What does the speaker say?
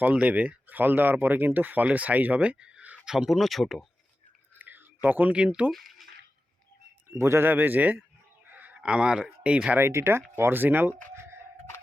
ফল দেবে, ফল দেওয়ার পরে কিন্তু ফলের সাইজ হবে সম্পূর্ণ ছোট। তখন কিন্তু বোঝা যাবে যে আমার এই ভ্যারাইটিটা অরিজিনাল।